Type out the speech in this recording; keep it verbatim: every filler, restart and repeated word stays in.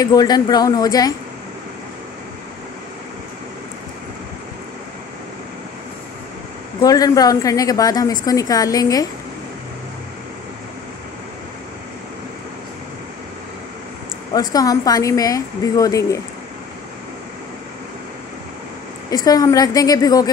Golden brown हो जाए। Golden brown करने के बाद हम इसको निकाल लेंगे और इसको हम पानी में भिगो देंगे। इसको हम रख देंगे भिगो के।